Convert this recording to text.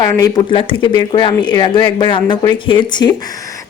কারণ এই পুটলা থেকে বের করে আমি এর আগেও একবার রান্না করে খেয়েছি।